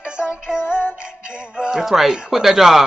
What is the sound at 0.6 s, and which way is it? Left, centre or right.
Music, left.